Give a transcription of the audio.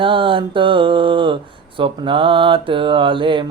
स्वप्नात आले.